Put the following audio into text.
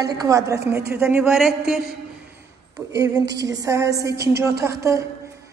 50 kvadrat metrdən ibarətdir. Bu evin tikili sahəsi ikinci otaqdır.